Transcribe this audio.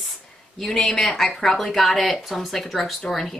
You name it, I probably got it. It's almost like a drugstore in here.